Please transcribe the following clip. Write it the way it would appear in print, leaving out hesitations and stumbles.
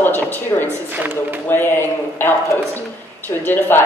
Intelligent tutoring system, the Wayang Outpost, to identify